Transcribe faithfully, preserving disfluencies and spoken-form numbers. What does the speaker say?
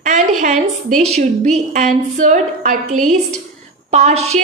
And hence they should be answered at least partially.